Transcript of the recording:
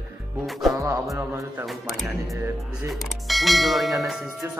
Bu kanala abone olmayı lütfen unutmayın. Yani bizi bu videoların gelmesini istiyorsanız.